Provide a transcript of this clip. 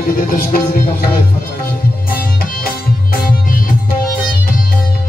تشکیل کم برائے فرمائش۔